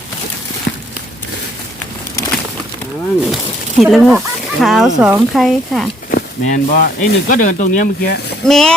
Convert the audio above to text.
เห็ดละโงกขาวสองไข่ค่ะ แมนบอไอ้หนึ่งก็เดินตรงเนี้ยเมื่อกี้ แม่